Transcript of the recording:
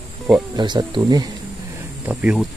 Spot lagi satu ni, tapi hutan.